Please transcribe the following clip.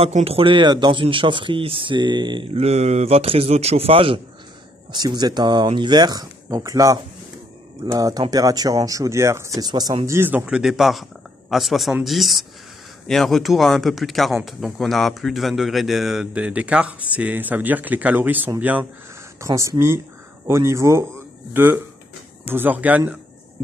À contrôler dans une chaufferie, c'est votre réseau de chauffage. Si vous êtes en hiver, donc là, la température en chaudière, c'est 70, donc le départ à 70 et un retour à un peu plus de 40. Donc on a plus de 20 degrés d'écart. Ça veut dire que les calories sont bien transmises au niveau de vos organes.